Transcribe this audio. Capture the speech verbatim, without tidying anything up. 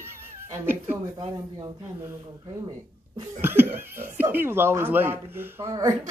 And they told me if I didn't be on time, they were gonna pay me. So He was always late. I was about to get fired.